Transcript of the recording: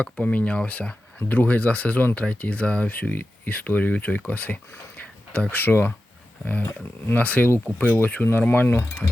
Помінявся. Другий за сезон, третій за всю історію цієї коси. Так що на силу купив оцю нормальну.